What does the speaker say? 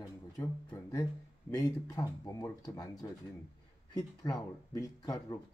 거죠. 그런데 made from, 뭐뭐로부터 만들어진, wheat flour, 밀가루로부터.